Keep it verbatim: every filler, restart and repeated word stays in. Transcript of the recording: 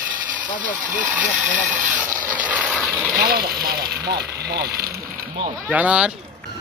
Mala bax, mala, mal, mal, mal. Yanar.